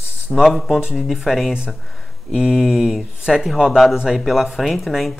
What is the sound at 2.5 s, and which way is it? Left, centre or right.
Speech, centre.